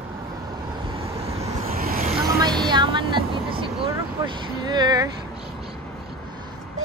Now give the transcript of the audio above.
Mga mayayaman nandito siguro for sure.